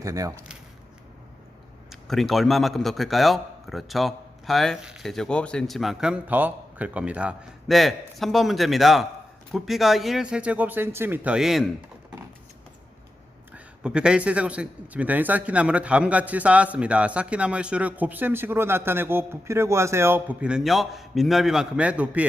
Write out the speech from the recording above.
되네요. 그러니까 얼마만큼 더 클까요? 그렇죠. 8 세제곱 센치만큼 더 클 겁니다. 네, 3번 문제입니다. 부피가 1 세제곱 센티미터인 쌓기나무를 다음같이 쌓았습니다. 쌓기나무의 수를 곱셈식으로 나타내고 부피를 구하세요. 부피는요, 밑넓이만큼의 높이.